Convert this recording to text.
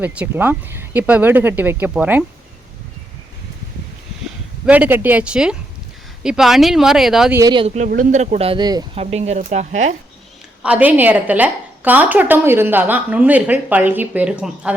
வச்சுக்கலாம். இப்போ வேடு கட்டி வைக்க போகிறேன். வேடு கட்டியாச்சு. இப்போ அணில் மரம் ஏதாவது ஏறி அதுக்குள்ளே விழுந்துடக்கூடாது அப்படிங்கிறதுக்காக. அதே நேரத்தில் காற்றோட்டமும் இருந்தால் தான் நுண்ணுயிர்கள் பல்கி பெருகும்.